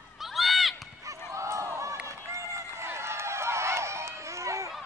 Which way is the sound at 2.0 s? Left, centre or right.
Right.